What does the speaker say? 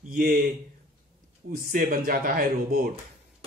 ये उससे बन जाता है रोबोट।